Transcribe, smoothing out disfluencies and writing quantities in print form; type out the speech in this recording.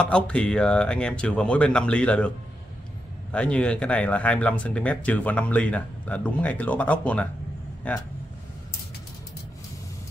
Bắt ốc thì anh em trừ vào mỗi bên 5 ly là được. Đấy, như cái này là 25 cm trừ vào 5 ly nè, là đúng ngay cái lỗ bắt ốc luôn nè nha.